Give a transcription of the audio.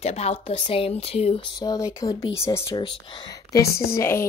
About the same too, so they could be sisters. This is a